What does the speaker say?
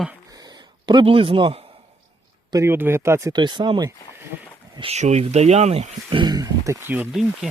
Приблизно період вегетації той самий, що і в Даяни. Такі от диньки.